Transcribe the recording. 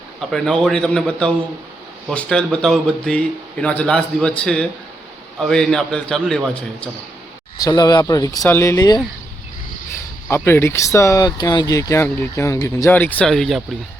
આપણે નવોની તમને બતાવું, હોસ્ટેલ બતાવું બધી. એનો આજે લાસ્ટ દિવસ છે. હવે એને આપણે ચાલુ લેવા છે. ચલો ચલો, હવે આપણે રિક્ષા લઈ લઈએ. આપણે રિક્ષા ક્યાં ગઈ, ક્યાં ગઈ, ક્યાં ગઈ? જા, રિક્ષા આવી ગઈ આપણી.